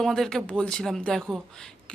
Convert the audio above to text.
তোমাদেরকে বলছিলাম, দেখো।